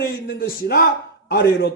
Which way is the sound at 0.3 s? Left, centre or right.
Left.